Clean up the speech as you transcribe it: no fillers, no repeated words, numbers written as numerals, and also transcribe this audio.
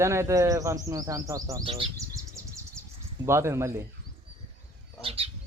అయితే ఫంక్షన్ శాంతి వస్తా ఉంటావు, బాగుంది మళ్ళీ.